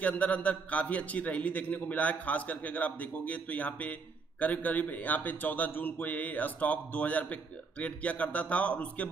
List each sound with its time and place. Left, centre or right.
0.0 s a man's voice: centre